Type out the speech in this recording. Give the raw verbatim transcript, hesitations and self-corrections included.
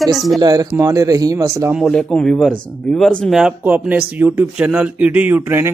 बिस्मिल्लाहिर्रहमानिर्रहीम। अस्सलाम वालेकुम व्यूअर्स। व्यूअर्स मैं आपको अपने इस YouTube channel E D U training।